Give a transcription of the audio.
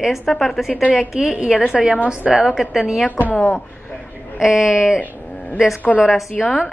Esta partecita de aquí, y ya les había mostrado que tenía como descoloración.